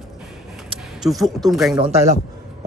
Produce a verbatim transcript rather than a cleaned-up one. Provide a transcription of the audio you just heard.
Chú Phụng tung cánh đón tài lộc.